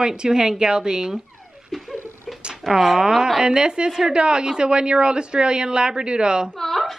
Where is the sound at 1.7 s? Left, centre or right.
Centre.